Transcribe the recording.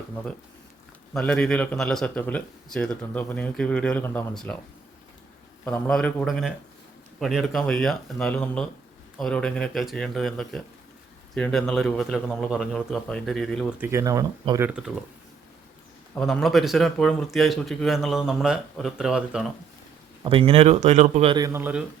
നല്ല രീതിയിലൊക്കെ നല്ല സെറ്റപ്പിൽ ചെയ്തിട്ടുണ്ട്. അപ്പോൾ നിങ്ങൾക്ക് ഈ വീഡിയോയിൽ കണ്ടാൽ മനസ്സിലാവും. അപ്പോൾ നമ്മളവരെ കൂടെ ഇങ്ങനെ പണിയെടുക്കാൻ വയ്യ, എന്നാലും നമ്മൾ അവരോട് എങ്ങനെയൊക്കെയാണ് ചെയ്യേണ്ടത്, എന്തൊക്കെ ചെയ്യേണ്ടത് എന്നുള്ള രൂപത്തിലൊക്കെ നമ്മൾ പറഞ്ഞു കൊടുത്തു. അപ്പോൾ അതിന്റെ രീതിയിൽ വൃത്തിക്ക് തന്നെ വേണം അവരെടുത്തിട്ടുള്ളത്. അപ്പോൾ നമ്മളെ പരിസരം എപ്പോഴും വൃത്തിയായി സൂക്ഷിക്കുക എന്നുള്ളത് നമ്മുടെ ഒരു ഉത്തരവാദിത്തമാണ്. അപ്പോൾ ഇങ്ങനെയൊരു തൊഴിലുറപ്പുകാർ എന്നുള്ളൊരു